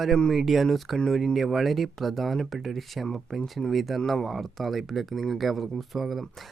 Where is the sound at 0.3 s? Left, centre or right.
Centre.